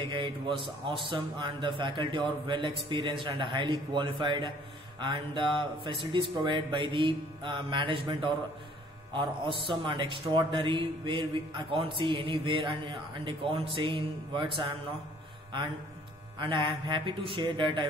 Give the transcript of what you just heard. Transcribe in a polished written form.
It was awesome, and the faculty are well experienced and highly qualified, and the facilities provided by the management are awesome and extraordinary, where I can't see anywhere, and I can't say in words. I am not, and I am happy to share that I